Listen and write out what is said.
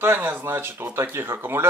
Питание, значит, вот таких аккумуляторов.